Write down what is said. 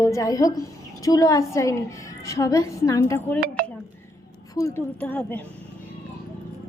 যাই হোক, চুলও আশ্রয়নি, সবে স্নানটা করে উঠলাম, ফুল তুলতে হবে।